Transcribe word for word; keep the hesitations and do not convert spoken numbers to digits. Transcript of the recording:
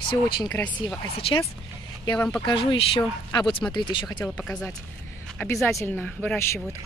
Все очень красиво. А сейчас я вам покажу еще... А вот смотрите, еще хотела показать. Обязательно выращивают.